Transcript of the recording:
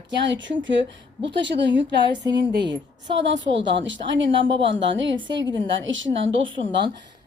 Yani çünkü bu taşıdığın yükler senin değil. Sağdan soldan, işte annenden, babandan, ne bileyim sevgilinden, eşinden, dostundan.